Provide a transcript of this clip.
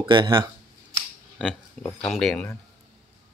Ok ha. Đây, thông đèn đó.